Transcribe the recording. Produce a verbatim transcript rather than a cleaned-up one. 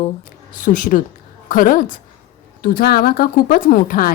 सुश्रुत, खरंच तुझा आवाका खूपच मोठा आहे.